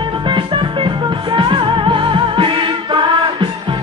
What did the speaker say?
Make the people shout.